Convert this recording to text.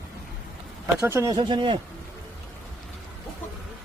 아, 천천히 해, 천천히 해.